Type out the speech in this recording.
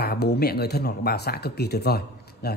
Bố mẹ người thân hoặc bà xã cực kỳ tuyệt vời. Đây.